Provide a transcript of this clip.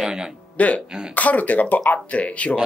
で、カルテがバーって広がっ